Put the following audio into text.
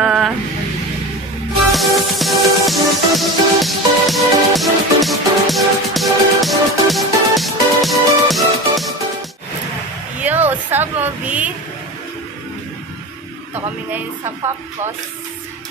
Yo, what's up, Moby? Ito kami ngayon sa Popcos.